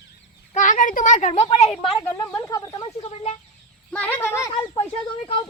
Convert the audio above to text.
કાગળ તો મારા ઘરમાં પડે, મારા ઘરના મને ખબર, તમને શું ખબર લે? મારા ઘરમાં કાલ પૈસા જોવી કાલ.